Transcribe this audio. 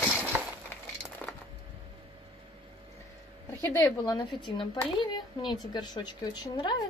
Орхидея была на фитильном поливе. Мне эти горшочки очень нравятся.